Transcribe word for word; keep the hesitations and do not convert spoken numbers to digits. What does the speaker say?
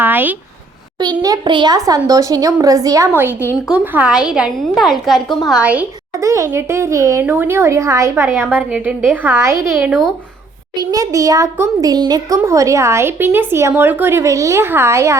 Hi. പിന്നെ പ്രിയ സന്തോഷിനും Raziya മൊയ്തീൻക്കും hi. രണ്ടാൾക്കാർക്കും hi. അത് കഴിഞ്ഞിട്ട് രേണുവിന് ഒരു ഹായ് പറയാൻ പറഞ്ഞിട്ടുണ്ട്. ഹായ് രേണു. പിന്നെ ദിയാക്കും ദിൽനക്കും ഒരു ഹായ്. പിന്നെ സിയമോൾക്കും ഒരു വലിയ ഹായ്.